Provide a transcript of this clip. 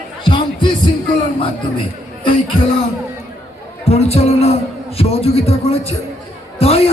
শান্তি শৃঙ্খলার মাধ্যমে এই খেলা পরিচালনা সহযোগিতা করেছে। তাই।